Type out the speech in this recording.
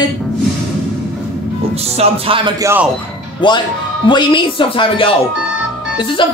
Some time ago. What? What do you mean some time ago? Is this a